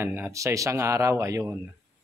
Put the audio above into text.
At sa isang araw, ayun.